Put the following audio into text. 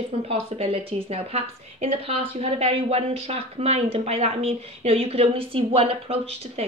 Different possibilities now. Perhaps in the past you had a very one-track mind, and by that I mean, you could only see one approach to things.